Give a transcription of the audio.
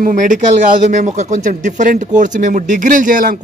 Medical కాదు, మేము ఒక కొంచెం డిఫరెంట్ కోర్సు, మేము డిగ్రీలు చేయాలనుకుంటున్నాం.